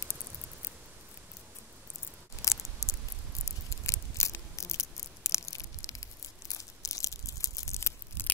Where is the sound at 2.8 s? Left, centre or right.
Left.